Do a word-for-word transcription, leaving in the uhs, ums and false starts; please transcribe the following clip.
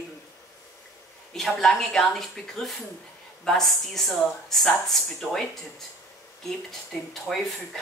Ich habe lange gar nicht begriffen, was dieser Satz bedeutet. Gebt dem Teufel